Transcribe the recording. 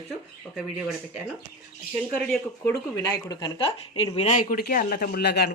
ఒక వీడియో కూడా పెట్టాను. శంకరుడి యొక్క కొడుకు వినాయకుడు కనుక నేను వినాయకుడికి అన్నతమ్ముళ్ళగా.